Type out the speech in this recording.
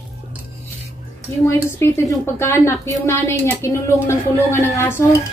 Yung mga respeto yung pagkaanak, yung nanay niya kinulong ng kulungan ng aso.